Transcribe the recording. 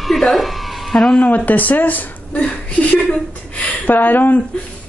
You're done? I don't know what this is, but I don't.